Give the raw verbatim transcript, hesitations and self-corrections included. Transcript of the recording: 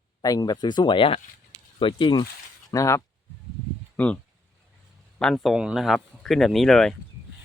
เต่งแบบสวยๆอ่ะ สวยจริงนะครับ นี่ ปั้นทรงนะครับ ขึ้นแบบนี้เลย